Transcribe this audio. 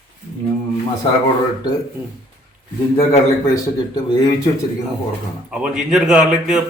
Masala powder ഇട്ട് ginger garlic paste ഒക്കെ ഇട്ട് വേവിച്ച് വെച്ചിരിക്കുന്ന പോർക്കാണ്. അപ്പോൾ ജിഞ്ചർ ഗാർലിക്.